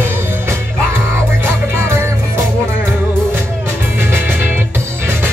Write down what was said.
Always talking money for someone else.